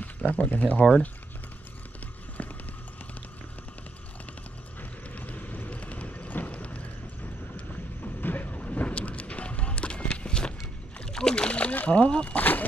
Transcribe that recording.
That fucking hit hard. Oh.